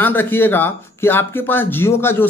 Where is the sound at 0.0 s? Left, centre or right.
Centre.